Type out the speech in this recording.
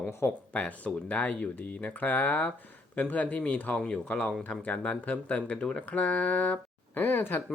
2680 ได้อยู่ดีนะครับ เพื่อนๆที่มีทองอยู่ก็ลองทำการบ้านเพิ่มเติมกันดูนะครับ ถัด